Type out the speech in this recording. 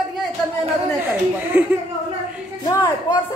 दिया इतना मेहनत नहीं करे। नहीं।